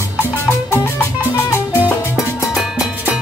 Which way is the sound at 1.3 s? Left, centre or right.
Left.